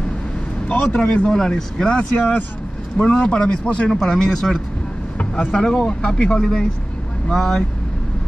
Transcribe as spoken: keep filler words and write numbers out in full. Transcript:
Otra vez dólares. Gracias. Bueno, uno para mi esposa y uno para mí de suerte. Hasta luego. Happy holidays. Bye.